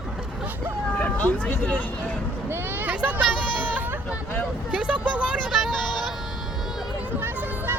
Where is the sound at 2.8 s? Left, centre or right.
Right.